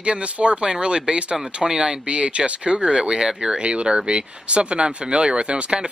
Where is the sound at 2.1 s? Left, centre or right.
Right.